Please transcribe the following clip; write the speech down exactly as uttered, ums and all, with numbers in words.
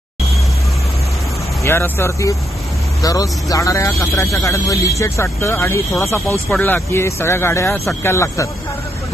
या रस्त्यावरती दररोज जाणाऱ्या कचऱ्याच्या गाड्यांमुळे लिचेट साठतं आणि थोडासा पाऊस पडला की सगळ्या गाड्या सटकायला लागतात.